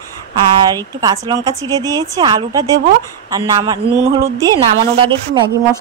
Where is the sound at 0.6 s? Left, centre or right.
Centre.